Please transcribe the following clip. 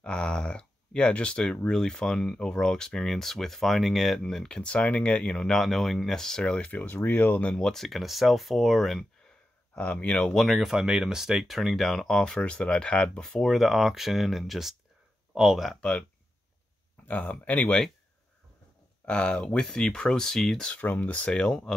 Yeah, just a really fun overall experience with finding it and then consigning it, you know, not knowing necessarily if it was real and then what's it going to sell for, and, you know, wondering if I made a mistake turning down offers that I'd had before the auction and just all that. But anyway, with the proceeds from the sale